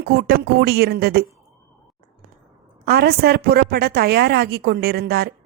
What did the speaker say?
கூட்டம் கூடியிருந்தது. அரசர் புறப்பட தயாராகி கொண்டிருந்தார்.